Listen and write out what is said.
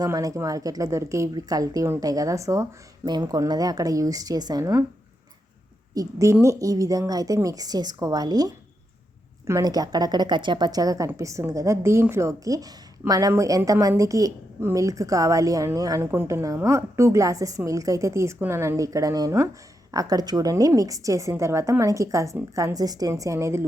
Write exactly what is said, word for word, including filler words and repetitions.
మనకి మార్కెట్లో దొరికే ఇవి కల్తీ ఉంటాయి కదా, సో మేము కొన్నదే అక్కడ యూస్ చేశాను. దీన్ని ఈ విధంగా అయితే మిక్స్ చేసుకోవాలి. మనకి అక్కడక్కడ కచ్చాపచ్చాగా కనిపిస్తుంది కదా. దీంట్లోకి మనము ఎంతమందికి మిల్క్ కావాలి అని అనుకుంటున్నామో two glasses milk అయితే తీసుకున్నానండి ఇక్కడ నేను. అక్కడ చూడండి, మిక్స్ చేసిన తర్వాత మనకి కన్సిస్టెన్సీ అనేది.